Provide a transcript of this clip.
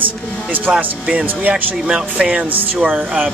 These plastic bins. We actually mount fans to our